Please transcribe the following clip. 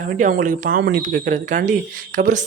வேண்டி அவங்களுக்கு பாவ மன்னிப்பு கேட்கறதுக்காண்டி.